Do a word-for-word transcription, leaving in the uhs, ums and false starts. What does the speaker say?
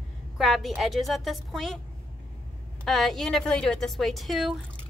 Grab the edges at this point. Uh, you can definitely do it this way too.